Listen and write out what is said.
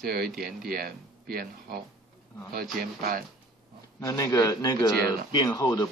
这有一点点变厚，二尖瓣。那个变厚的。